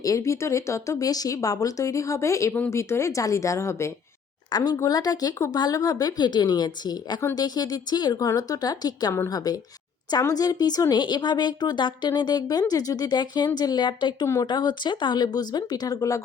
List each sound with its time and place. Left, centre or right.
0.0 s speech: left
4.5 s speech: left
4.8 s a woman's voice: left